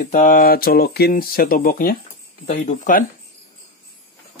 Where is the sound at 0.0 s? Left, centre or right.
Left.